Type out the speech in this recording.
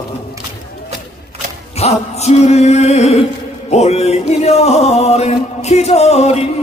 밧줄을 올리면은 기적이.